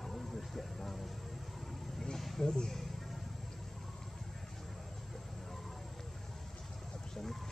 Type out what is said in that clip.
Option.